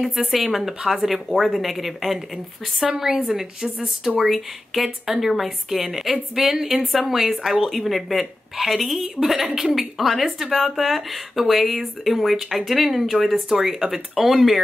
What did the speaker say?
It's the same on the positive or the negative end, and for some reason it's just the story gets under my skin. It's been, in some ways, I will even admit, petty, but I can be honest about that, the ways in which I didn't enjoy the story of its own merit.